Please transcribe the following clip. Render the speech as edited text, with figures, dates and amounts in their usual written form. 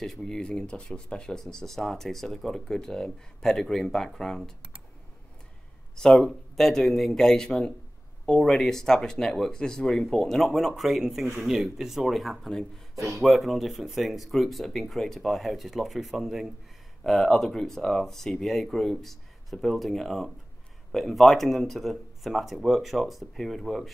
We're using industrial specialists in society, so they've got a good pedigree and background. So they're doing the engagement, already established networks. This is really important. We're not creating things anew. This is already happening. So working on different things, groups that have been created by Heritage Lottery funding, other groups that are CBA groups, so building it up. But inviting them to the thematic workshops, the period workshops.